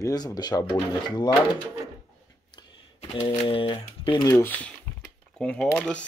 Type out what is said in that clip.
Beleza? Vou deixar a bolinha aqui do lado. Pneus com rodas.